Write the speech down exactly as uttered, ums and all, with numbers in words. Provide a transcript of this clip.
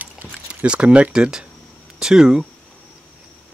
is connected to